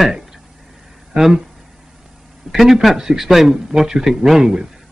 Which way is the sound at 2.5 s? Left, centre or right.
Centre.